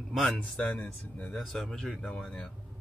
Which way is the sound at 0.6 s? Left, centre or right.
Centre.